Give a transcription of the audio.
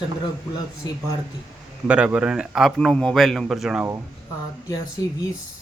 ચંદ્ર ગુલાબસિંહ ભારતી. બરાબર, અને આપનો મોબાઈલ નંબર જણાવો. 8320.